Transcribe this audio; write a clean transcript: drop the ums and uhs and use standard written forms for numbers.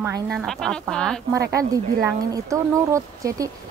Mainan atau apa, mereka dibilangin itu nurut. Jadi